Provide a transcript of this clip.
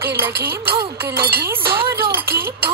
लगी, भूख लगी जोरों की।